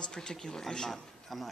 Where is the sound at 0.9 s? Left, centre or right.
Centre.